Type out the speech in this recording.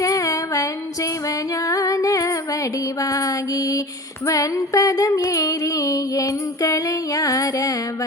வஞ்சிவஞான வடிவாகி வன்பதம் ஏறி என் கலையார.